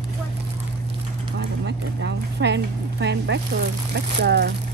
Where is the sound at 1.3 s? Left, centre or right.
Right.